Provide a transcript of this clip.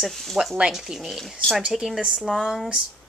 Of what length you need. So I'm taking this long